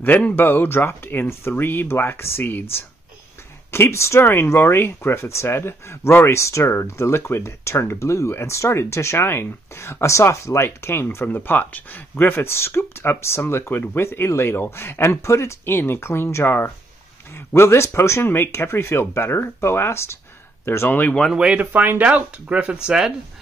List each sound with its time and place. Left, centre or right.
0.0 s speech: left
0.4 s speech: left
3.7 s speech: left
11.2 s speech: left
21.3 s speech: centre
21.5 s speech: right